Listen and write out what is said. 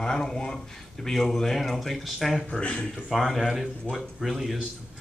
I don't want to be over there, and I don't think the staff person to find out if what really is.